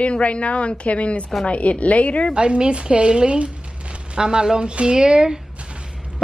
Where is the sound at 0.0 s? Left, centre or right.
Left.